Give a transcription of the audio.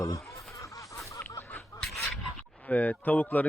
Evet, tavukların.